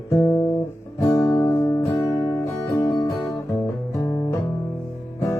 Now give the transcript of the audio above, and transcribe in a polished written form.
(no speech)